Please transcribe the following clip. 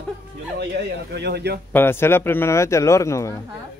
Yo no soy ella, no creo yo soy yo. Para hacer la primera vez del horno, ¿verdad? Ajá.